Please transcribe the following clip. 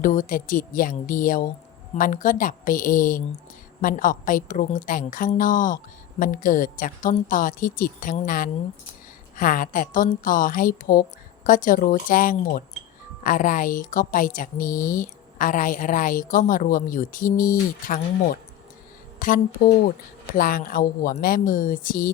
ดูแต่จิตอย่างเดียว มันก็ดับไปเอง มันออกไปปรุงแต่งข้างนอก มันเกิดจากต้นตอที่จิตทั้งนั้น หาแต่ต้นตอให้พบก็จะรู้แจ้งหมด อะไรก็ไปจากนี้ อะไรอะไรก็มารวมอยู่ที่นี่ทั้งหมด ท่านพูดพลางเอาหัวแม่มือชี้